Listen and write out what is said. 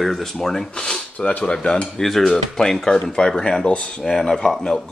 This morning, so that's what I've done. These are the plain carbon fiber handles, and I've hot melt